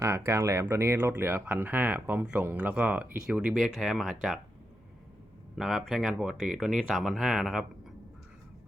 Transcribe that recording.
กลางแหลมตัวนี้ลดเหลือ1,500พร้อมส่ง แล้วก็ EQ DBX แท้มหาจักร นะครับ ใช้งานปกติตัวนี้3,500นะครับ